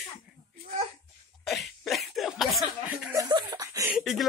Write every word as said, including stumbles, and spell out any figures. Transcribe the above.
Iki.